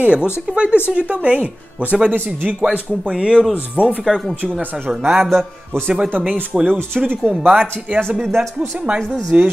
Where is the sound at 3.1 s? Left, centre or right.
Right.